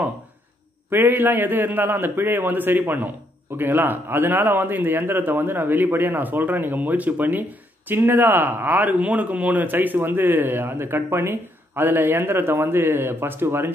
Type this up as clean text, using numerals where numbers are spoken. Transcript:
பிழையெல்லாம் எது இருந்தாலும் அந்த பிழையை வந்து சரி பண்ணும். ஓகேங்களா? அதனால் வந்து இந்த எந்திரத்தை வந்து நான் வெளிப்படையாக நான் சொல்கிறேன். நீங்கள் முயற்சி பண்ணி சின்னதாக 6 3க்கு 3 சைஸ் வந்து அந்த கட் பண்ணி அதில் எந்திரத்தை வந்து ஃபஸ்ட்டு வரைஞ்சி.